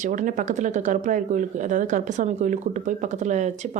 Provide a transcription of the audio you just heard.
உடனே பக்கத்தில் இருக்க கருப்பராயர் கோயிலுக்கு, அதாவது கருப்பசாமி கோயிலுக்கு கூட்டு போய் பக்கத்தில் வச்சு.